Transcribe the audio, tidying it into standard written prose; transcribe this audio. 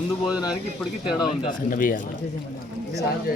ముందు భోజనానికి ఇప్పటికి తేడా ఉందా? సన్న బియ్యాలు.